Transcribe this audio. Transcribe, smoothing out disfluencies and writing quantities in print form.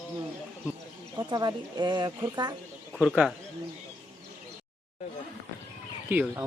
কচাবাড়ি, খুরকা। খুরকা। কি হবে?